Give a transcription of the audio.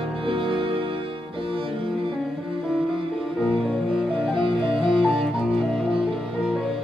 (no speech)